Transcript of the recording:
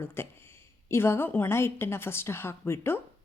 ಇವಾಗ ಒಣ ಹಿಟ್ಟನ್ನು ಫಸ್ಟ್ ಹಾಕಿಬಿಟ್ಟು.